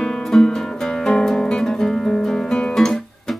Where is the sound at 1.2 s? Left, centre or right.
Centre.